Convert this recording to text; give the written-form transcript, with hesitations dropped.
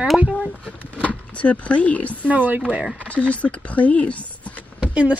Where are we going? To a place. No, like where? To just like a place. In the